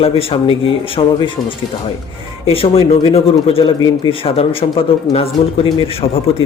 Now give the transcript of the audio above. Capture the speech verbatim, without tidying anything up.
ক্লাবের সামনে গিয়ে সমাবেশ অনুষ্ঠিত হয়। এ সময় নবীনগর উপজেলা বিএনপির সাধারণ সম্পাদক নাজমুল করিমের সভাপতি।